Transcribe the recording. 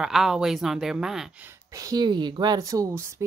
Always on their mind. Period. Gratitude.